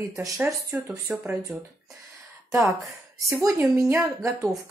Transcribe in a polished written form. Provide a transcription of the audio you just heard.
Шерстью, то все пройдет. Так, сегодня у меня готовка.